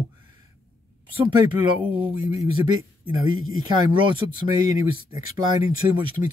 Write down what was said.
Some people are like, oh, he was a bit, you know, he came right up to me and he was explaining too much to me.